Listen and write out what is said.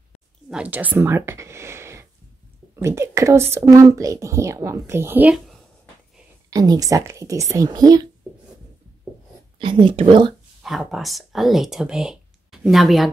Not just mark with the cross, one plate here, one plate here, and exactly the same here, and it will help us a little bit. Now we are